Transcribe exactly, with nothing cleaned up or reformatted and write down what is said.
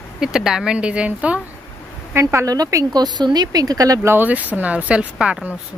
With diamond డిజైన్తో. And పళ్ళులో pink వస్తుంది, pink colour blouse ఇస్తున్నారు, సెల్ఫ్ ప్యాటర్న్ వస్తుంది.